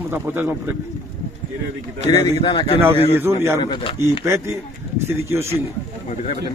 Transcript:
Το αποτέλεσμα που πρέπει. Κύριε Διοικητά, και να οδηγηθούν οι υπέτειοι στη δικαιοσύνη. Μου επιτρέπετε.